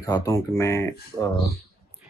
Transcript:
दिखाता हूँ कि मैं।